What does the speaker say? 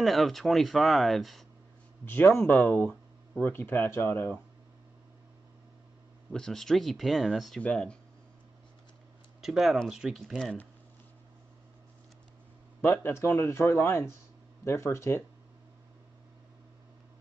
Of 25, jumbo rookie patch auto with some streaky pin. That's too bad. Too bad on the streaky pin. But that's going to Detroit Lions. Their first hit.